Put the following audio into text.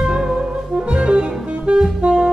(no speech)